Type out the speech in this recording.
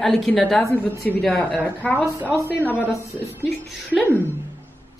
Alle Kinder da sind, wird es hier wieder Chaos aussehen, aber das ist nicht schlimm.